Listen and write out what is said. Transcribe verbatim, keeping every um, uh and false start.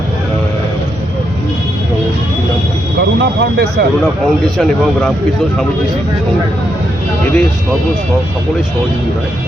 আহ, কি নাম? করুণা ফাউন্ডেশন। করুণা ফাউন্ডেশন এবং রামকৃষ্ণ স্বামীজি স্মৃতি সংঘ, এদের সর্ব সকলের সহযোগিতায়।